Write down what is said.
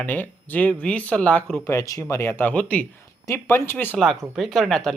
जे 20 लाख रुपयाची मर्यादा होती ती 25 लाख रुपये करण्यात आली.